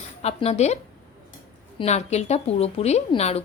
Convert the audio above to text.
আপনাদের নারকেলটা পুরোপুরি নাড়ু।